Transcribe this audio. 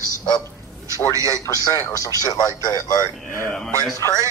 Up 48% or some shit like that. Like, yeah, man, but it's crazy.